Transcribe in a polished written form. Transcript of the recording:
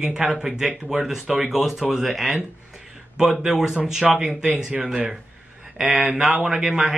Can kind of predict where the story goes towards the end, but there were some shocking things here and there. And now I want to get my